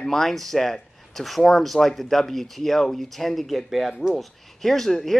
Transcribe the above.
Mindset to forums like the WTO, you tend to get bad rules. Here's